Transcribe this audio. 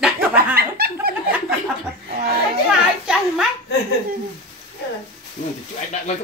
ដាក់ក្បាលឆ្លើយចាស់ម៉េច នឹងទៅជួយដាក់លើ។